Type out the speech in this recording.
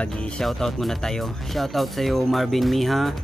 Shoutout muna tayo. Shoutout sa iyo, Marvin Miha.